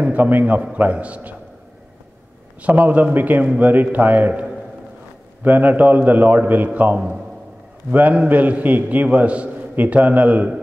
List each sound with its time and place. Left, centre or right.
0.0 s a man's voice: right
2.6 s a man's voice: right